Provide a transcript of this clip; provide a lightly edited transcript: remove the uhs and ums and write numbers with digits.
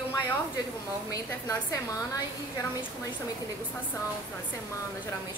O maior dia de movimento é final de semana e geralmente quando a gente também tem degustação, final de semana, geralmente.